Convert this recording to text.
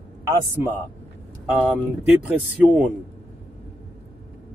Asthma, Depression.